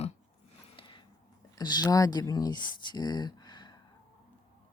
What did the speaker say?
Жадібність.